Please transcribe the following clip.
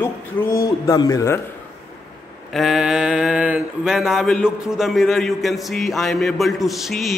Look through the mirror, and when I will look through the mirror, you can see I am able to see.